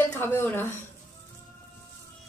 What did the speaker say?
খাবেও না।